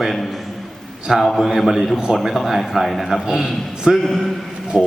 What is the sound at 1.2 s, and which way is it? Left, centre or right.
A man's voice, centre.